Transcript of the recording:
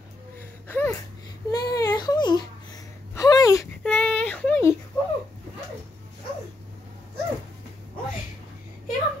เล่หุย หุยเล่หุย พี่